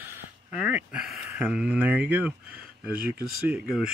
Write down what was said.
Alright, and then there you go. As you can see, it goes